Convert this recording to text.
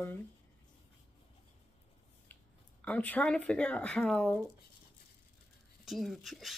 I'm trying to figure out how do you just